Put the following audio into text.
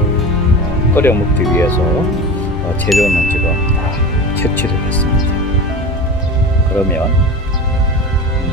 끓여 먹기 위해서 재료는 지금 다 채취를 했습니다. 그러면.